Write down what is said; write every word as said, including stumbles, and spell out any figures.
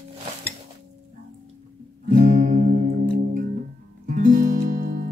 (no speech)